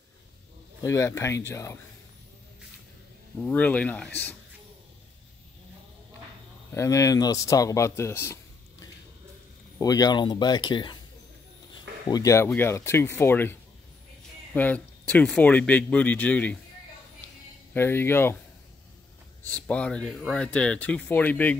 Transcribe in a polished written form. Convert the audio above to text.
Look at that paint job. Really nice. And then let's talk about this. What we got on the back here. We got a 240. 240 Big Booty Judy. There you go. Spotted it right there. 240 Big.